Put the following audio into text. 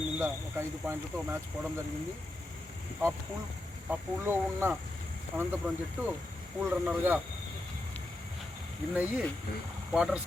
మీద ఒక 5 పాయింట్లతో మ్యాచ్ పోవడం జరిగింది. ఆ పూల్లో ఉన్న అనంతపురం జట్టు పూల్ రన్నర్గా విన్ అయ్యి క్వార్టర్స్.